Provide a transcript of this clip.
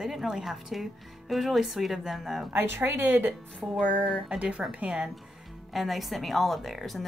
They didn't really have to. It was really sweet of them though. I traded for a different pen and they sent me all of theirs, and